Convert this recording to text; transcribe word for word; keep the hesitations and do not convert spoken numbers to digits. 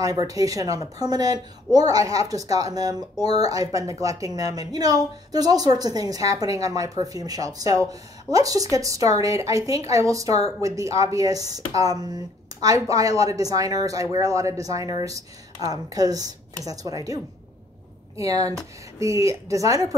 Rotation on the permanent, or I have just gotten them, or I've been neglecting them, and you know, there's all sorts of things happening on my perfume shelf. So let's just get started. I think I will start with the obvious. Um, I buy a lot of designers. I wear a lot of designers um, 'cause, 'cause that's what I do. And the designer